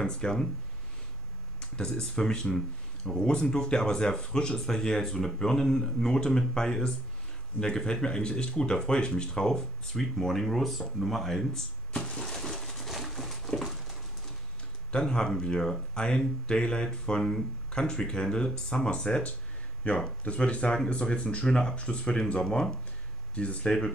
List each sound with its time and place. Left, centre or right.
0.0 s speech: centre
1.6 s speech: centre
11.9 s a sound: centre
14.9 s speech: centre
19.8 s speech: left